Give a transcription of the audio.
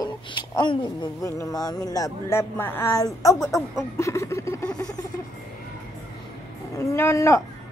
Ang bibi ni Mami love love maayo. Oh. No.